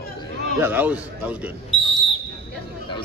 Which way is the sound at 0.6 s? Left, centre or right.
Centre.